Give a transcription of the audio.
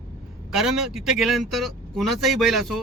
कारण तिथे गेल्यानंतर कोणाचाही बैल असो.